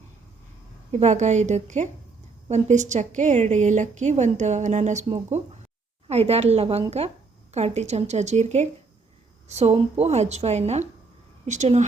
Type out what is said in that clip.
ಇವಾಗ ಇದಕ್ಕೆ ಒಂದು ಪೀಸ್ ಚಕ್ಕೆ, 2 ಏಲಕ್ಕಿ, ಒಂದು ಅನಾನಸ್ ಮೊಗ್ಗು, 5-6 ಲವಂಗ, ಕಾಲು ಟೀ ಚಮಚ ಜೀರಿಗೆ, ಸೋಂಪು, ಅಜ್ವೈನ ಇಷ್ಟನ್ನು.